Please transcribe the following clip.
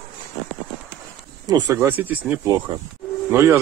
Ну, согласитесь, неплохо. Но я